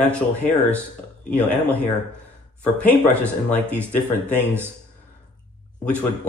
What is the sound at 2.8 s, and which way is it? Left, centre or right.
Speech, centre.